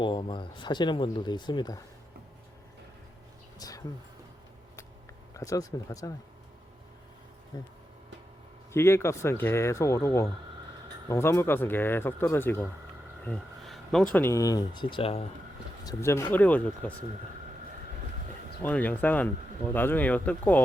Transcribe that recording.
막 사시는 분들도 있습니다. 참 가짜습니다. 가짜네. 예. 기계값은 계속 오르고 농산물 값은 계속 떨어지고, 예. 농촌이 진짜 점점 어려워질 것 같습니다. 예. 오늘 영상은 나중에 요 뜯고.